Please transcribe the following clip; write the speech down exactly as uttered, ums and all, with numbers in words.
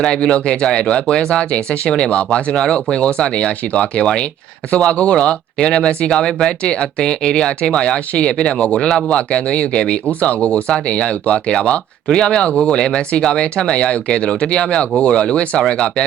တိုက်ပြုလုပ်ခဲ့ကြတဲ့အတွက်ပွဲစားချိန်ဆယ့်ရှစ်မိနစ်မှာဘာစီလိုနာတို့အဖွင့်ဂိုးစတင်ရရှိသွားခဲ့ပါတယ်။အဆိုပါဂိုးကိုတော့လီယိုနယ်မက်ဆီကပဲဘက်တစ်အသင်းဧရိယာအထိမှာရရှိတဲ့ပြစ်ဒဏ်ပေါ်ကိုလှလှပပကန်သွင်းယူခဲ့ပြီးဦးဆောင်ဂိုးကိုစတင်ရယူသွားခဲ့တာပါ။ဒုတိယမြောက်ဂိုးကိုလည်းမက်ဆီကပဲထပ်မံရယူခဲ့သလိုတတိယမြောက်ဂိုးကိုတော့လူဝစ်ဆာရက်ကပြန်